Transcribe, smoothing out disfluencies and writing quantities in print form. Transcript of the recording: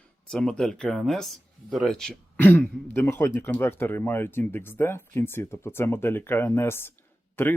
Це модель КНС. До речі, димоходні конвектори мають індекс D в кінці, тобто це моделі КНС 3.